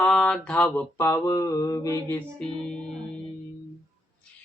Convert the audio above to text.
धाव पाव वेगेसी.